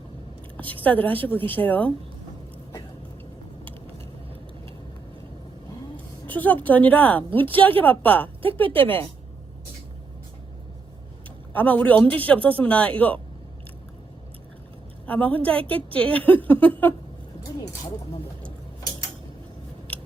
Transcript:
식사들 하시고 계세요. 추석 전이라 무지하게 바빠. 택배 때문에. 아마 우리 엄지 씨 없었으면 나 이거 아마 혼자 했겠지. 그분이 바로 그만뒀어요.